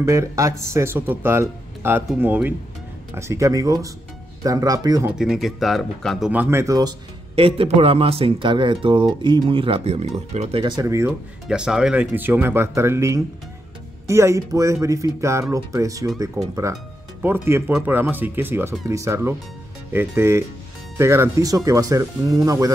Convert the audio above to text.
Ver acceso total a tu móvil. Así que, amigos, tan rápido, no tienen que estar buscando más métodos. Este programa se encarga de todo y muy rápido, amigos. Espero te haya servido. Ya sabes, en la descripción va a estar el link y ahí puedes verificar los precios de compra por tiempo del programa. Así que si vas a utilizarlo, te garantizo que va a ser una buena